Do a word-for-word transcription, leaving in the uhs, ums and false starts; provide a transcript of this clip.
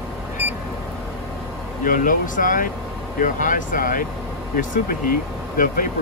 Your low side, your high side, your superheat, the vapor.